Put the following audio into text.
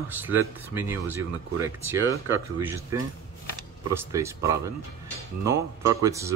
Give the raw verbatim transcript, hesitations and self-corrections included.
След мини-инвазивна корекция, както виждате, пръстът е изправен, но това, което се